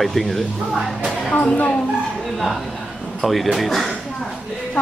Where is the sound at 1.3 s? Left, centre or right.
Left.